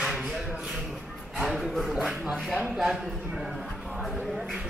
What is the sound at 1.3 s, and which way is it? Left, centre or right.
Speech, centre.